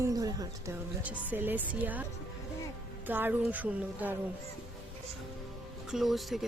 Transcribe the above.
ধরে হাঁটতে হবে। আচ্ছা, সেলেসিয়া দারুণ সুন্দর, দারুণ। ক্লোজ থেকে।